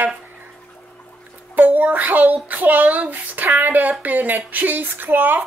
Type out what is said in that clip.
4 whole cloves tied up in a cheesecloth.